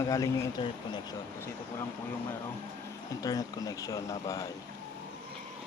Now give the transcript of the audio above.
Galing yung internet connection kasi ito po lang po yung mayroong internet connection na bahay.